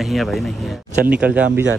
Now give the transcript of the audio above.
नहीं है भाई, नहीं है। चल निकल जा, हम भी जा रहे।